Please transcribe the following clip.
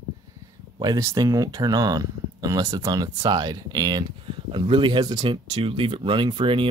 why this thing won't turn on unless it's on its side, and I'm really hesitant to leave it running for any